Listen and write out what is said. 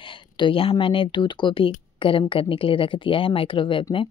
तो यहाँ मैंने दूध को भी गर्म करने के लिए रख दिया है माइक्रोवेव में।